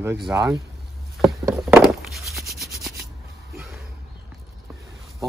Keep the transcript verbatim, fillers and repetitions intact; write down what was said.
Würde ich sagen.